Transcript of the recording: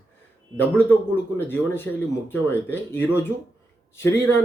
డబ్బులతో కూడుకున్న జీవనశైలి ముఖ్యమైతే ఈరోజు శరీరాన్ని.